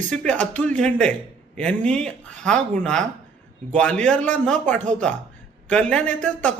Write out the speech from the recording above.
DCP Atul झेंडे यांनी हा गुन्हा ग्वालियरला न पाठवता कल्याण येथेच तपास.